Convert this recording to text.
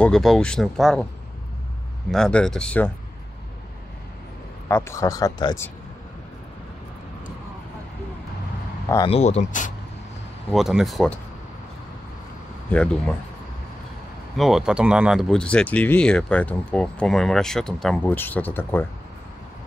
Благополучную пару. Надо это все обхохотать. А, ну вот он. Вот он и вход. Я думаю. Ну вот, потом нам надо будет взять левее, поэтому по моим расчетам там будет что-то такое.